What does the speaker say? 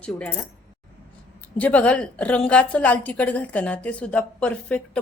चिवड्याला. जे बघा रंगाचं लाल तिखट घातलं ना ते सुद्धा परफेक्ट.